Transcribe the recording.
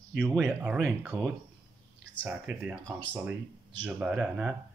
You wear a raincoat، چاکەت یان قامسەڵی دژەبارانە.